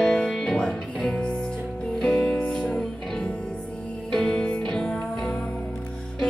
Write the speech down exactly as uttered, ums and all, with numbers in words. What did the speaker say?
What used to be so easy is now.